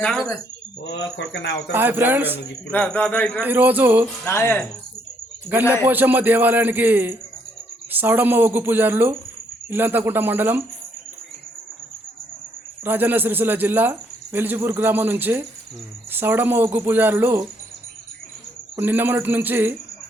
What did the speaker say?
Hi friends, ఈరోజు గల్లెపోచమ్మ దేవాలయానికి సౌడమ్మ ఒగ్గు పూజారులు ఇల్లంతకుంట మండలం, రాజన్న సిరిసిల్ల జిల్లా వెలిజిపూర్ గ్రామం నుంచి సౌడమ్మ ఒగ్గు పూజారులు నిన్న మొన్నటి నుంచి.